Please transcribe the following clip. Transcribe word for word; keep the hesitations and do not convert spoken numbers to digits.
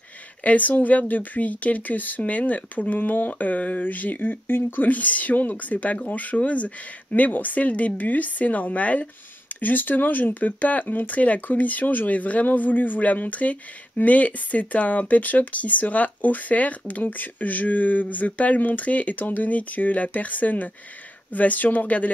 Elles sont ouvertes depuis quelques semaines. Pour le moment, euh, j'ai eu une commission, donc c'est pas grand-chose. Mais bon, c'est le début, c'est normal. Justement, je ne peux pas montrer la commission, j'aurais vraiment voulu vous la montrer, mais c'est un pet shop qui sera offert, donc je veux pas le montrer étant donné que la personne va sûrement regarder la